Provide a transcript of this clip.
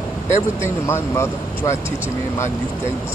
Everything that my mother tried teaching me in my youth days was